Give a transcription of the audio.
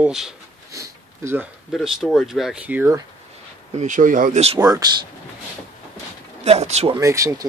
There's a bit of storage back here. Let me show you how this works. That's what makes into